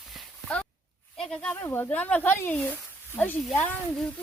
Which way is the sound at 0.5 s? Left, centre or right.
Centre.